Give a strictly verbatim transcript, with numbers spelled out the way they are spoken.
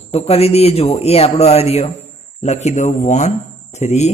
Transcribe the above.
તો કરી દઈએ. જુઓ, એ આપણો આ રહ્યો, લખી દઉં વન થ્રી.